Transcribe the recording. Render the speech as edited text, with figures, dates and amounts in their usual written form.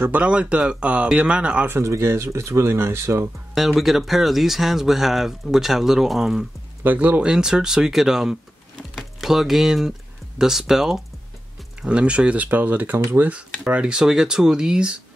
But I like the amount of options we get. It's really nice. So, and we get a pair of these hands which have little like little inserts, so you could plug in the spell. And let me show you the spells that it comes with. Alrighty, so we get two of these.